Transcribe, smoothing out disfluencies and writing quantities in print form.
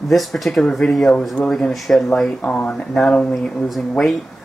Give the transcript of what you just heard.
This particular video is really going to shed light on not only losing weight,